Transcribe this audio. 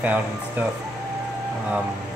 Found and stuff.